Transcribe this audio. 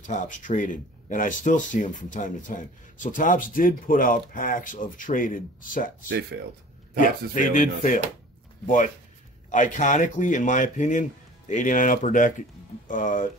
Topps traded, and I still see them from time to time. So Topps did put out packs of traded sets. They failed. Topps is failing they did us. Fail. But iconically, in my opinion, the 89 Upper Deck.